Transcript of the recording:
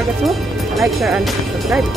Forget to like, share, and subscribe.